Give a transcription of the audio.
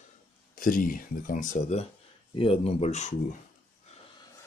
Три до конца, да? И одну большую.